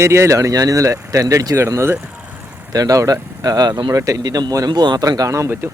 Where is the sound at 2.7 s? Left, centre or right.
Right.